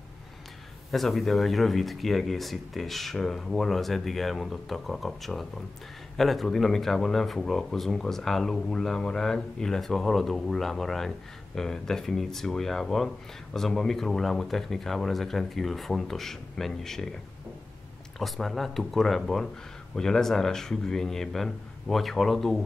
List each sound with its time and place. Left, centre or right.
0.9 s speech: centre
18.2 s speech: centre